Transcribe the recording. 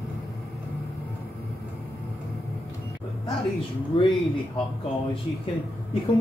But that is really hot, guys. You can